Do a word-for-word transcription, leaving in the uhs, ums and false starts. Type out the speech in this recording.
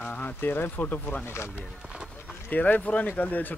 हाँ हाँ, तेरा ही फोटो पूरा निकाल दिया, तेरा ही पूरा निकाल दिया।